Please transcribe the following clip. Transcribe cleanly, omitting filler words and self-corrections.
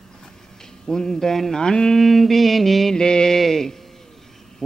உந்தன் அன்பினிலே.